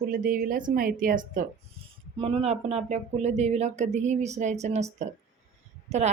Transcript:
कुलदेवीलाच माहिती असतं. म्हणून आपण आपल्या कुलदेवीला कधीही विसरायचं नसतं. तर.